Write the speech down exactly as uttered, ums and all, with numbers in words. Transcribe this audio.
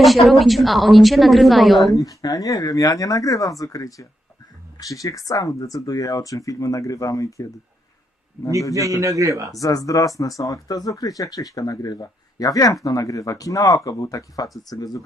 Się robić, a oni cię nagrywają. Ja nie wiem, ja nie nagrywam z ukrycia. Krzysiek sam decyduje, o czym filmy nagrywamy i kiedy. No, ludzie Nikt mnie nie to nagrywa. zazdrosne są. A kto z ukrycia Krzyśka nagrywa? Ja wiem, kto nagrywa. Kino Oko był taki facet, co go z